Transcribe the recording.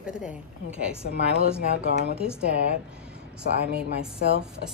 For the day. Okay, so Milo is now gone with his dad. So I made myself a